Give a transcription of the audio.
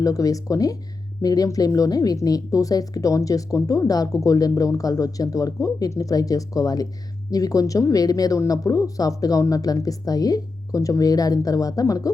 లోకి వేసుకొని మీడియం ఫ్లేమ్లోనే వీటిని టూ సైడ్స్కి టర్న్ చేసుకుంటూ dark golden brown colour వచ్చేంత వరకు వీటిని ఫ్రై చేసుకోవాలి. ఇవి కొంచెం వేడి మీద ఉన్నప్పుడు సాఫ్ట్గా ఉన్నట్లు అనిపిస్తాయి. కొంచెం వేడాడిన తర్వాత మనకు.